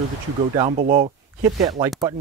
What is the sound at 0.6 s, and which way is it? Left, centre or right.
Speech, right.